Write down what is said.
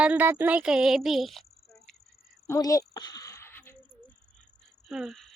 अंदाज नाही का हे बी मुले.